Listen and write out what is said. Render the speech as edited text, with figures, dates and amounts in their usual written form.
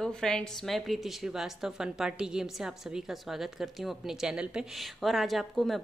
Hello friends, मैं Preeti Srivastava fun party game से आप सभी का स्वागत करती हूँ अपने चैनल पे। और आज आपको मैं